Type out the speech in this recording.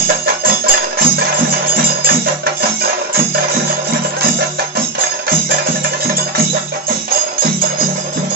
(no speech)